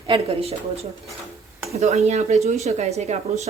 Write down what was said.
Add કરી શકો છો. તો અહીંયા આપણે જોઈ શકાય છે કે આપણું